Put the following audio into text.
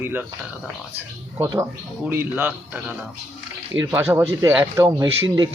20 লাখ টাকা দাম আছে। কত? 20 লাখ টাকা দাম। এর পাশাপাশি তো একটাও মেশিন দেখতে।